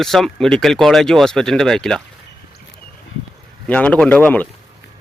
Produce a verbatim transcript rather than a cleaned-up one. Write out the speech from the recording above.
Medical college ഹോസ്പിറ്റലിന്റെ ബാക്കിലാണ്. ഞാൻ അങ്ങോട്ട് കൊണ്ടുപോകാം നമ്മൾ.